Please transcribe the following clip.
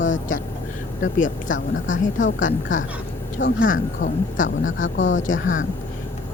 จัด ระเบียบเสานะคะให้เท่ากันค่ะ ช่องห่างของเสานะคะก็จะห่าง